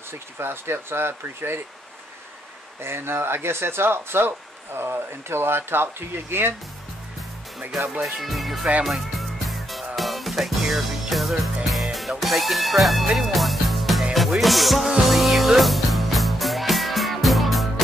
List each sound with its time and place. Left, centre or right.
0.1 s speech: right
2.8 s speech: right
8.0 s speech: centre
8.8 s music: centre